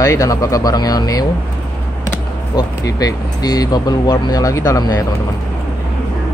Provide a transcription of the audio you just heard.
Dan apakah barangnya new? Oh, di bubble wrapnya lagi dalamnya ya teman-teman.